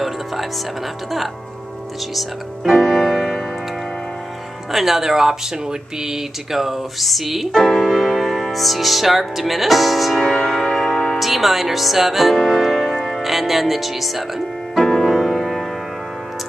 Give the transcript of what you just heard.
Go to the 5-7 after that, the G7. Another option would be to go C, C sharp diminished, D minor 7, and then the G7.